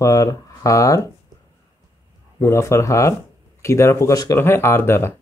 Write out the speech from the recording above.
হার কি দ্বারা প্রকাশ করা হয়? আর দ্বারা।